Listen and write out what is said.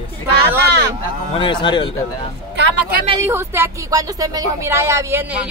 Cama. No es necesario el Cama, ¿qué me dijo usted aquí cuando usted me dijo, mira, ya viene?